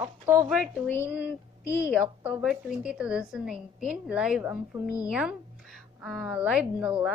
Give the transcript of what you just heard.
October 20, 2019, live ang Fumiyam. Live na.